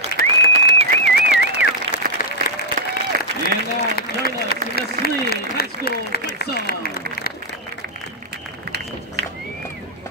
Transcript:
And now join us in the Saline High School Fight Song.